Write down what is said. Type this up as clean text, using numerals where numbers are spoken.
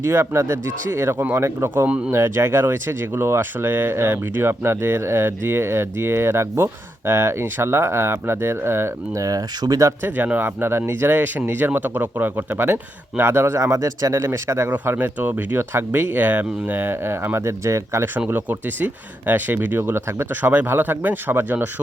Video আপনাদের দিচ্ছি। এরকম অনেক রকম জায়গা রয়েছে যেগুলো আসলে ভিডিও আপনাদের দিয়ে দিয়ে রাখবো ইনশাল্লাহ, আপনাদের সুবিধার্থে, যেন আপনারা নিজেরাই এসে নিজের মতো করে ক্রয় করতে পারেন। আদারওয়াইজ আমাদের চ্যানেলে মেশকাত অ্যাগ্রো ফার্মে তো ভিডিও থাকবেই, আমাদের যে কালেকশনগুলো করতেছি সেই ভিডিওগুলো থাকবে। তো সবাই ভালো থাকবেন, সবার জন্য।